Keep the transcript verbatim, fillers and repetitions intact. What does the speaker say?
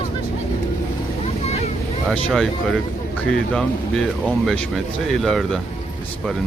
Aşağı yukarı kıyıdan bir on beş metre ileride İsparin.